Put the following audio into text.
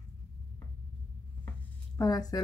Para hacer.